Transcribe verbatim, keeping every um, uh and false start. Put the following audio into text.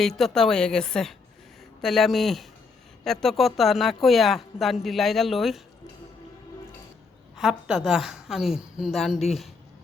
এই তোতা হয়ে গেছে। তাহলে আমি এত কথা না কইয়া দান্ডি লাইরা লই। হাফটা দা আমি দান্ডি।